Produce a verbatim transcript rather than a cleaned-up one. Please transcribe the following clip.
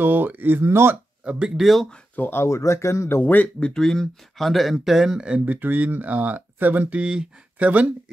So it's not a big deal. So I would reckon the weight between hundred and ten and between, uh, seventy-seven.